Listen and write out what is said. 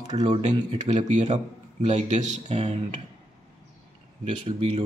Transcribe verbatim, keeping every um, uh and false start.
After loading, it will appear up like this, and this will be loaded.